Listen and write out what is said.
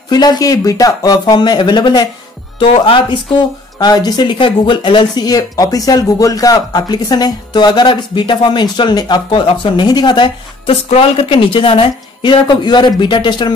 फिलहाल ये beta form में अवेलेबल है। तो आप इसको जिसे लिखा है गूगल LLC, ये ऑफिशियल गूगल का एप्लीकेशन है। तो अगर आप इस बीटा फॉर्म में इंस्टॉल आपको ऑप्शन नहीं दिखाता है तो स्क्रॉल करके नीचे जाना है। इधर आपको you are a beta tester।